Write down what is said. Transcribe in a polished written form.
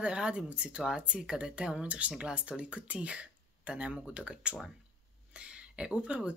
Da radim u situaciji kada je taj unutrašnji glas toliko tih da ne mogu da ga čujem? E, upravo u